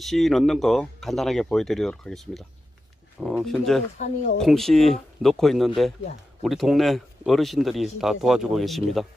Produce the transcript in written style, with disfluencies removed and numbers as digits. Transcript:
씨 넣는 거 간단하게 보여드리도록 하겠습니다. 현재 콩씨 넣고 있는데 우리 동네 어르신들이 다 도와주고 계십니다.